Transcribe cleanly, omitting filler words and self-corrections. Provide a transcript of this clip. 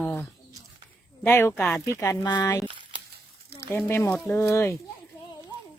ได้โอกาสพี่กันมา เต็มไปหมดเลย